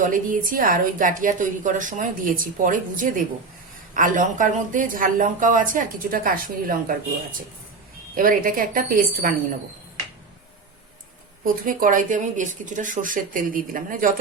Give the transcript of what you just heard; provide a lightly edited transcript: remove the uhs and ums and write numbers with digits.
জলে দিয়েছি, আর ওই গাটিয়া তৈরি করার সময় দিয়েছি, পরে বুঝে দেব। আর লঙ্কার মধ্যে ঝাল লঙ্কাও আছে আর কিছুটা কাশ্মীরি লঙ্কার গুঁড়ো আছে। এবার এটাকে একটা পেস্ট বানিয়ে নেব। প্রথমে কড়াইতে আমি বেশ কিছুটা সর্ষের তেল দিয়ে দিলাম, মানে যত